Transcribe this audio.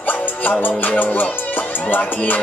Hop up in the whip, blocky.